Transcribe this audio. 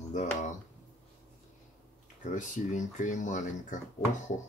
Да. Красивенько и маленько. Охо.